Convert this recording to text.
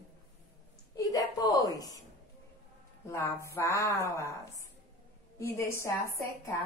E depois, lavá-las e deixar secar.